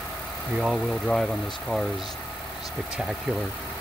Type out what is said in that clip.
The all-wheel drive on this car is spectacular.